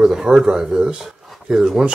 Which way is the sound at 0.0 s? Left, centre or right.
Centre.